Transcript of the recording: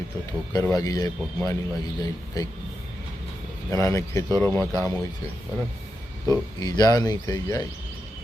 તો ઠોકર વાગી જાય, પગમાં નહીં વાગી જાય કંઈક. ઘણાને ખેતરોમાં કામ હોય છે, બરાબર? તો ઈજા નહીં થઈ જાય.